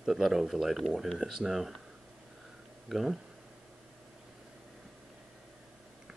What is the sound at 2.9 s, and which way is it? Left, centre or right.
Speech, centre.